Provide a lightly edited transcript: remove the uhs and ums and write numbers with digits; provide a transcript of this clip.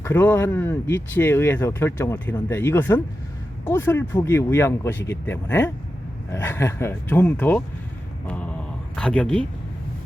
그러한 이치에 의해서 결정을 되는데, 이것은 꽃을 보기 위한 것이기 때문에 좀 더 가격이